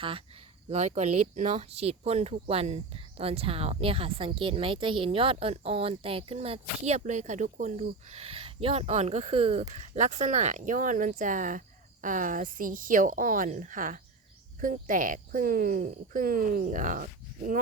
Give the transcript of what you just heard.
100 กว่าลิตรเนาะฉีดพ่นทุกวันตอนเช้าเนี่ยค่ะ สังเกตไหมจะเห็นยอดอ่อนๆแตกขึ้นมาเทียบเลยค่ะทุกคนดู ยอดอ่อนก็คือลักษณะยอดมันจะ สีเขียวอ่อนค่ะ เพิ่งแตกเพิ่ง